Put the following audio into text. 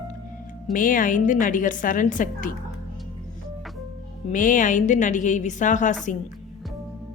மே 5 நடிகர் சரண் சக்தி. மே 5 நடிகை விசாகா சிங்.